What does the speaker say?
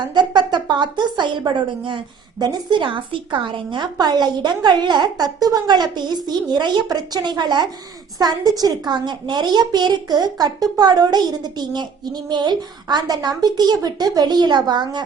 சந்தர்ப்பத்தை பார்த்து செயல்படணுங்க. தனுசு ராசிக்காரங்க பல இடங்கள்ல தத்துவங்களை பேசி நிறைய பிரச்சனைகளை சந்திச்சிருக்காங்க. நிறைய பேருக்கு கட்டுப்பாடோட இருந்துட்டீங்க. இனிமேல் அந்த நம்பிக்கையை விட்டு வெளியில வாங்க.